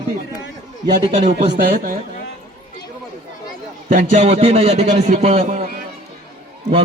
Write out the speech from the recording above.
या ठिकाणी उपस्थित आहेत. त्यांच्या वतीनं या ठिकाणी श्रीफळ.